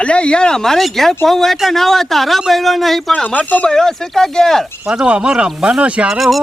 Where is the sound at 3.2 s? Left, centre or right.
Left.